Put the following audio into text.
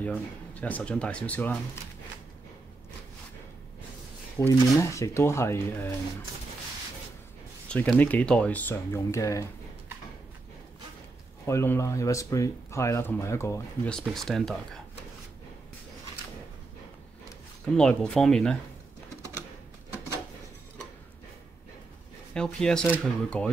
樣，即係手掌大少少啦。背面咧亦都係最近呢幾代常用嘅開窿啦，Raspberry Pi 啦，同埋一個 USB extender 嘅。咁內部方面咧，LPS 咧佢會改。